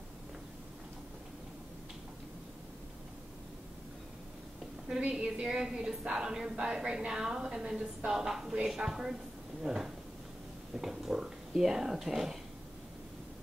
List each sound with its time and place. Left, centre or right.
5.1 s a woman's voice: centre